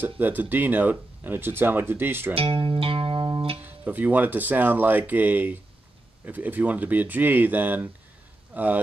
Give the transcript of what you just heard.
That's a D note, and it should sound like the D string. So if you want it to sound like if you want it to be a G, then